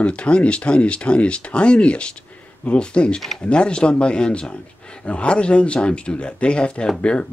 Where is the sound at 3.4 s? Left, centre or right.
Centre.